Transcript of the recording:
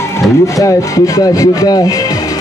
Летает туда-сюда.